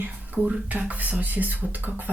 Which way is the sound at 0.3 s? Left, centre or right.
Centre.